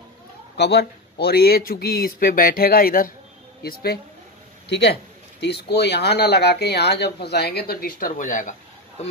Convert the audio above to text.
Cover, और ये चूंकि इस पे बैठेगा इधर इस पे, ठीक है, तो इसको यहाँ ना लगा के यहाँ जब फंसाएंगे तो डिस्टर्ब हो जाएगा। तो।